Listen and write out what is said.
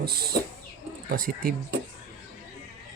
Positive.